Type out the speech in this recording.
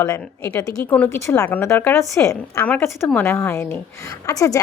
বলেন, এটাতে কি কোনো কিছু লাগানো দরকার আছে? আমার কাছে তো মনে হয়নি। আচ্ছা।